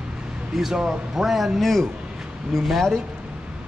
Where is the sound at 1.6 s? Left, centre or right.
Centre.